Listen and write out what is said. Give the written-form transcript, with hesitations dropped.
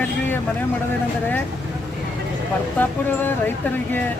ಮನವಿ ಮಾಡೋದೇನೆಂದರೆ, ಬರ್ತಾಪುರದ ರೈತರಿಗೆ.